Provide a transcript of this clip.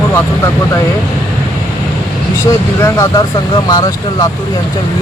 वाचून दाखवत आहे. विषय: दिव्यांग आधार संघ महाराष्ट्र लातूर यांच्या विविध.